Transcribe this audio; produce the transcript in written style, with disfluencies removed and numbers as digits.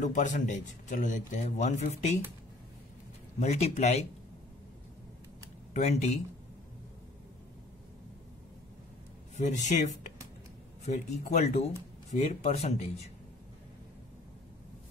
Percentage. चलो देखते हैं, 150 मल्टीप्लाई 20, फिर शिफ्ट, फिर इक्वल टू, फिर परसेंटेज।